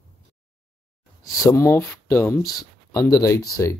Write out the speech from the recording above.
Sum of terms on the right side.